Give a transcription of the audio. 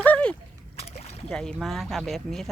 ใหญ่มากค่ะแบบนี้